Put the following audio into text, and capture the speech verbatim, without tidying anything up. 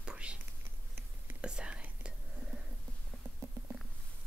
Bougie s'arrête.